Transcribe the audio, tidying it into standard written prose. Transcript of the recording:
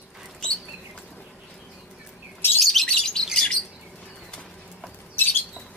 (no speech)